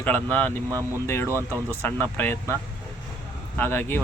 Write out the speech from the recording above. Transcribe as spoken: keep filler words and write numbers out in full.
ಗಳನ್ನು ನಿಮ್ಮ ಮುಂದೆ ಇಡುವಂಥ ಒಂದು ಸಣ್ಣ ಪ್ರಯತ್ನ. ಹಾಗಾಗಿ.